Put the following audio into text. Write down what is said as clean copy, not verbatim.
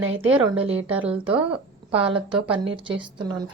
నేనైతే 2 లీటర్లతో పాలతో పన్నీర్ చేస్తున్నాను.